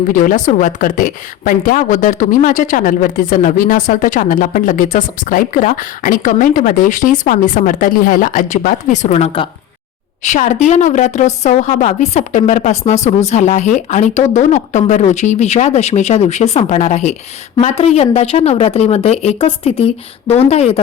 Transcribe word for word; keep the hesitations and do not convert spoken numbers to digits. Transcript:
व्हिडिओला सुरुवात करते, पण त्या अगोदर तुम्ही माझ्या चॅनलवरती जर नवीन असाल तर चॅनलला पण लगेच सबस्क्राईब करा आणि कमेंटमध्ये श्री स्वामी समर्थ लिहायला अजिबात विसरू नका. शारदीय नवरात्रोत्सव हा बावीस सप्टेंबरपासून सुरू झाला आहे आणि तो दोन ऑक्टोबर रोजी विजयादशमीच्या दिवशी संपणार आहे. मात्र यंदाच्या नवरात्रीमध्ये एकच तिथी दोनदा येत.